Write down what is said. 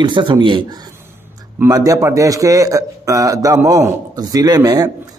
से सुनिए। मध्य प्रदेश के दमोह जिले में।